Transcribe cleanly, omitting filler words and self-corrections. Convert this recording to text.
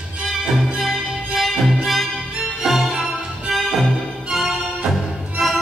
(no speech)